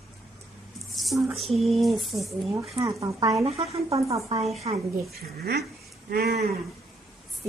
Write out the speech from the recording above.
โอเค เสร็จแล้วค่ะ ต่อไปนะคะ ขั้นตอนต่อไปค่ะเด็กๆค่ะ